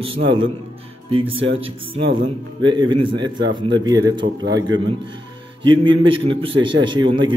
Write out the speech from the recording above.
Alın, bilgisayar çıktısını alın ve evinizin etrafında bir yere toprağa gömün. 20-25 günlük bir süreçte her şey yoluna girecek.